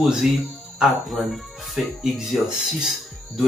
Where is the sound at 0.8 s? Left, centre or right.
Centre.